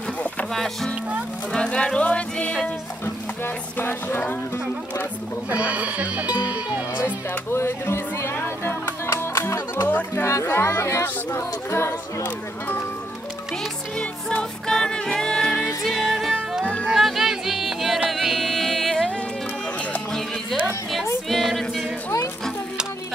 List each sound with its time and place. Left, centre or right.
1.5 s speech: centre
3.4 s speech: left
5.5 s speech: right
7.5 s music: left
9.8 s speech: left
10.2 s speech: left
12.2 s speech: left
13.9 s music: centre
15.8 s music: centre
20.6 s a sound: centre
21.3 s music: centre